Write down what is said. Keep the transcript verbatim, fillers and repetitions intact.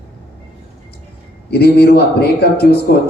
ఇది మీరు ఆ బ్రేకప్ చూసుకోవచ్చు.